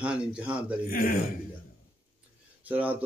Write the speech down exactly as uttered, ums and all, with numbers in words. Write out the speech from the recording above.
امتحان در امتحان بلا۔ صراط۔